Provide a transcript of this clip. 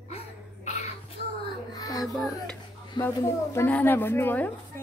About बाबुले बनाना भन्नुभयो।